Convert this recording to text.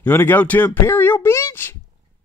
You want to go to Imperial Beach?